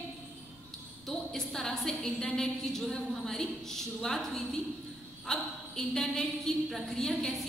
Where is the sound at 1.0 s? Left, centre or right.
Centre.